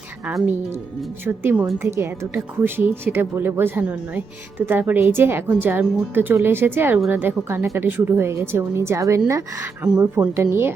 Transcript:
আমি সত্যি মন থেকে এতটা খুশি সেটা বলে বোঝানোর নয়। তো তারপরে এই যে এখন যাওয়ার মুহূর্ত চলে এসেছে, আর ওনার দেখো কান্নাকাটি শুরু হয়ে গেছে, উনি যাবেন না, আম্মুর ফোনটা নিয়ে।